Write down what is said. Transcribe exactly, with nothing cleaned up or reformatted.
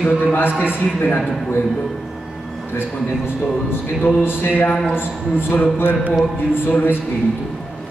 Y los demás que sirven a tu pueblo. Respondemos todos, que todos seamos un solo cuerpo y un solo espíritu.